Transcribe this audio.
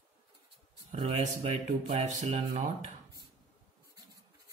Rho s by 2 pi epsilon naught.